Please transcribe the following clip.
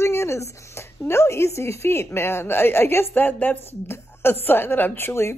It is no easy feat, man. I guess that's a sign that I'm truly